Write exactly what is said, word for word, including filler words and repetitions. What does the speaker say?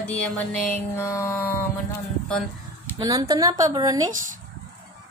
Dia menengok, menonton. Menonton apa, Brownies?